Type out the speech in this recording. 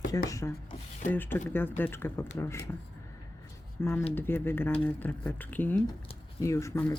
Cieszę. To jeszcze gwiazdeczkę poproszę. Mamy dwie wygrane zdrapeczki i już mamy.